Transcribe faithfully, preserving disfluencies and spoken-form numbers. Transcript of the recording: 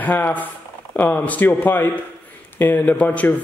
Half um, steel pipe and a bunch of